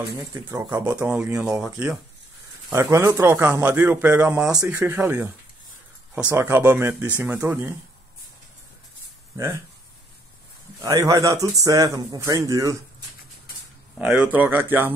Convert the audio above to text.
A linha que tem que trocar, botar uma linha nova aqui, ó. Aí quando eu troco a armadeira, eu pego a massa e fecho ali, ó. Faço o acabamento de cima todinho, né? Aí vai dar tudo certo, com fé em Deus. Aí eu troco aqui a